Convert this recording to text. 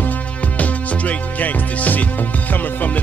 Straight gangster shit coming from the